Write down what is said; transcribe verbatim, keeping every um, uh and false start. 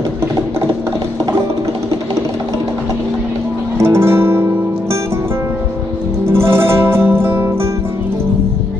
(no speech)